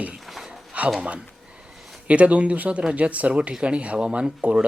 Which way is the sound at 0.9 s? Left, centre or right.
Right.